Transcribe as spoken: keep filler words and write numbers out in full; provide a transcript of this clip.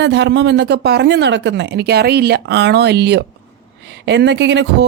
ധർമ്മം എന്നൊക്കെ പറഞ്ഞു നടക്കുന്നത്, എനിക്കറിയില്ല ആണോ അല്ലയോ എന്നൊക്കെ ഇങ്ങനെ.